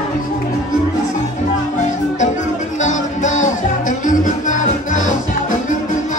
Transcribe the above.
A little bit louder now, a little bit louder now, a little bit.